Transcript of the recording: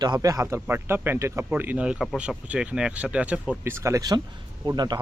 এটা হবে হাতার পাটটা, প্যান্টের কাপড়, ইনারের কাপড় সবকিছু এখানে একসাথে আছে। 4 piece collection. ওড়নাটা।